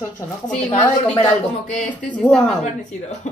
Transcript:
Choncho, ¿no? Como que acaba de comer algo. Como que este sí está más guarnecido.